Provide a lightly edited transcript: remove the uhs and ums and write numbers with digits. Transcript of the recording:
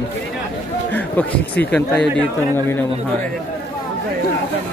Pagsiksikan tayo dito mga minamahal.